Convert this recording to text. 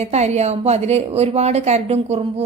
അരിയാവുമ്പോൾ അതിൽ ഒരുപാട് കരടും കുറുമ്പും.